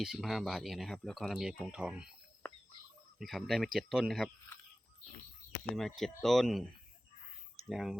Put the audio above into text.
25 บาทเองนะครับ แล้วก็ลำไยพวงทอง นะครับ ได้มา7ต้นนะครับ ได้มา7ต้น ยัง